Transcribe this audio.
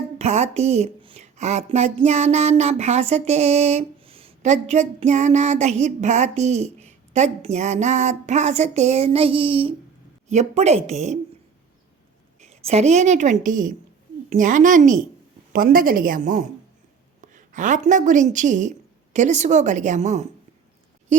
భాతి ఆత్మజ్ఞానాన్న భాసతే రజ్వజ్ఞానాదహిర్భాతి తజ్ఞానాత్ భాసతే నహి. ఎప్పుడైతే సరి అయినటువంటి జ్ఞానాన్ని పొందగలిగామో, ఆత్మ గురించి తెలుసుకోగలిగామో, ఈ